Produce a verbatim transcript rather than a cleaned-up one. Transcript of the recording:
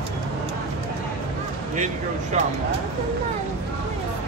Vieni che usciamo.